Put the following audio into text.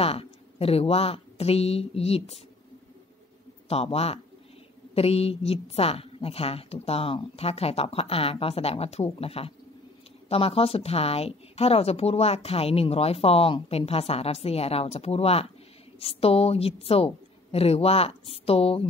หรือว่า три яиц ตอบว่า три яйца นะคะถูกต้องถ้าใครตอบข้อ R ก็แสดงว่าถูกนะคะ ต่อมาข้อสุดท้ายถ้าเราจะพูดว่าไข่100ฟองเป็นภาษารัสเซียเราจะพูดว่า сто яйцо หรือว่า сто.